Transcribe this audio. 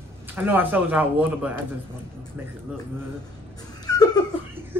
I know I showed y'all water, but I just want to make it look good.